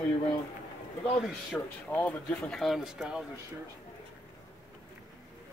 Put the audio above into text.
You around. Look at all these shirts, all the different kind of styles of shirts.